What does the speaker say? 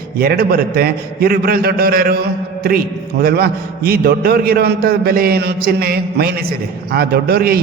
ಎರಡು ಬರುತ್ತೆ. ಇವರಿಬ್ಬರಲ್ಲಿ ದೊಡ್ಡವ್ರು ಯಾರು? ತ್ರೀ, ಹೌದಲ್ವಾ? ಈ ದೊಡ್ಡವ್ರಿಗಿರುವಂಥ ಬೆಲೆ ಏನು? ಚಿಹ್ನೆ ಮೈನಸ್ ಇದೆ. ಆ ದೊಡ್ಡವ್ರಿಗೆ.